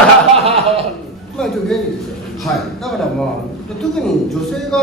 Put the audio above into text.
まあ一応芸人ですよ。はい。だからまあ特に女性が。